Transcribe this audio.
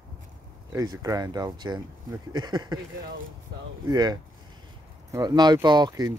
He's a grand old gent. Look at He's an old soul. Yeah. Right, no barking.